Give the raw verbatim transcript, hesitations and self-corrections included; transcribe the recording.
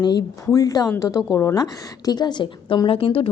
এই ভুলটা অন্তত করো না, ঠিক আছে? তোমরা কিন্তু।